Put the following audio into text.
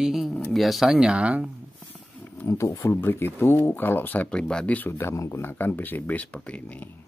Biasanya untuk full brick itu kalau saya pribadi sudah menggunakan PCB seperti ini.